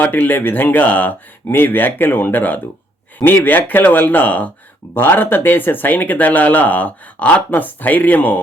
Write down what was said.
వాటిల్లే విధంగా మీ వ్యాఖ్యలు ఉండరాదు. మీ వ్యాఖ్యల వలన భారతదేశ సైనిక దళాల ఆత్మస్థైర్యము.